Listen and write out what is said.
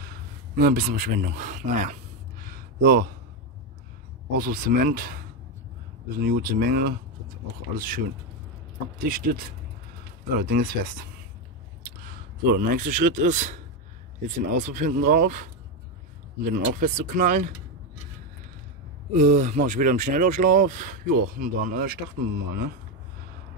Ja, ein bisschen Verschwendung. Naja. So. Auspuffzement. Das ist eine gute Menge. Wird auch alles schön abdichtet. Ja, das Ding ist fest. So, der nächste Schritt ist, jetzt den Auspuff hinten drauf, um den auch festzuknallen. Mache ich wieder im Schnelldurchlauf. Ja, und dann starten wir mal, ne?